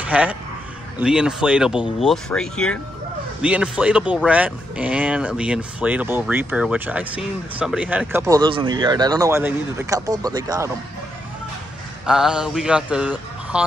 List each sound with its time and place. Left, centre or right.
0.0 s speech: centre
12.1 s speech: centre